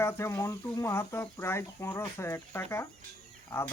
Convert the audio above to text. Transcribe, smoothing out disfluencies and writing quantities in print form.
আছে মন্টু মাহাতো, প্রাইজ 1501 টাকা।